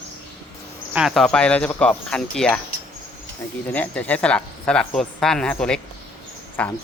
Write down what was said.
ต่อไปเราจะประกอบคันเกียร์ คันเกียร์ตัวนี้จะใช้สลักตัวสั้นนะฮะตัวเล็ก 3